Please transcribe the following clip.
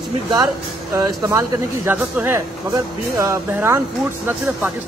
मिकदार इस्तेमाल करने की इजाज़त तो है, मगर बहरान फूड्स न सिर्फ पाकिस्तान।